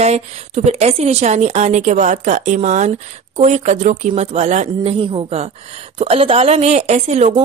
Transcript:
तो फिर ऐसी निशानी आने के बाद का ईमान कोई कदर कीमत वाला नहीं होगा। तो अल्लाह ताला ने ऐसे लोगों।